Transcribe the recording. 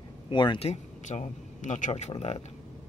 Warranty, so no charge for that.